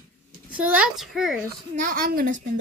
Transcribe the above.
So that's hers. Now I'm gonna spin.